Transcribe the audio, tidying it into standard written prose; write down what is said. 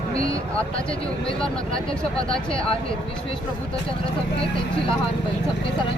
मी आताचे जे उमेदवार नगराध्यक्ष पदाचे आहेत विश्वेश प्रभुचंद्र झपके, त्यांची लहान बहीण, झपके.